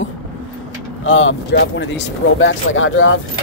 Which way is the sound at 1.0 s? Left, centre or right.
Left.